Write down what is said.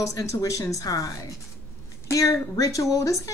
Those intuitions high. Here, ritual. This came